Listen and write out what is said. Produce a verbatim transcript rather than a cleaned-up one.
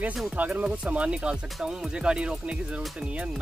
से उठाकर मैं कुछ सामान निकाल सकता हूँ, मुझे गाड़ी रोकने की ज़रूरत नहीं है।